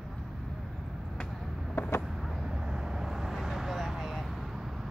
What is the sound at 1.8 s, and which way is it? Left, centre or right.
Vehicle, left.